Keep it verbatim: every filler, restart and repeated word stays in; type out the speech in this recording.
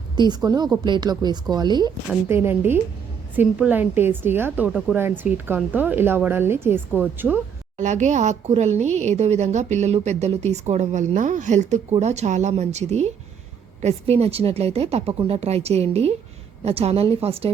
తీసుకొని ఒక ప్లేట్లోకి వేసుకోవాలి. అంతేనండి, సింపుల్ అండ్ టేస్టీగా తోటకూర అండ్ స్వీట్ కార్న్తో ఇలా వడల్ని చేసుకోవచ్చు. అలాగే ఆకుకూరల్ని ఏదో విధంగా పిల్లలు పెద్దలు తీసుకోవడం వలన హెల్త్కి కూడా చాలా మంచిది. రెసిపీ నచ్చినట్లయితే తప్పకుండా ట్రై చేయండి. నా ఛానల్ని ఫస్ట్ టైం.